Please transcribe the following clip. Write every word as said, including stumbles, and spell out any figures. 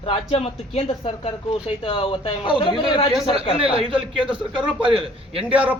ರಾಜ್ಯ ಮತ್ತು ಕೇಂದ್ರ ಸರ್ಕಾರಕ್ಕೂ ಸಹಿತ ಒತ್ತಾಯ ಮಾಡ್ತಾರೆ, ಬರೀ ಹೌದು, ಇದರಲ್ಲಿ ಕೇಂದ್ರ ರಾಜ್ಯ ಸರ್ಕಾರ? ಇಲ್ಲ ಇಲ್ಲ ಇದರಲ್ಲಿ ಕೇಂದ್ರ ಸರ್ಕಾರನೂ ಪಾಲಿದೆ. N D R F.